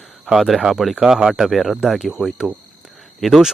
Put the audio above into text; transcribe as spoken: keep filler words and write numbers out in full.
ಆದರೆ ಆ ಬಳಿಕ ಆಟವೇ ರದ್ದಾಗಿ ಹೋಯಿತು. ಇದು.